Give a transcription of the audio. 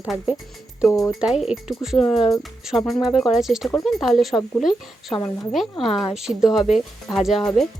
থাকবে। তো তাই একটুকু সমানভাবে করার চেষ্টা করবেন, তাহলে সবগুলোই সমানভাবে সিদ্ধ হবে, ভাজা হবে।